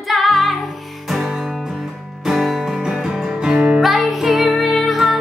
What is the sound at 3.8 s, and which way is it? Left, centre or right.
Music, centre.